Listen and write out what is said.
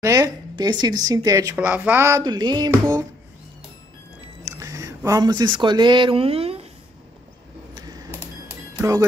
Né? Tecido sintético lavado, limpo. Vamos escolher um.